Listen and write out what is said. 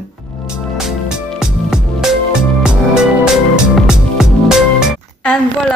En voilà.